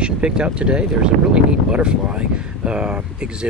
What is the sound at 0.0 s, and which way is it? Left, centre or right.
Speech, right.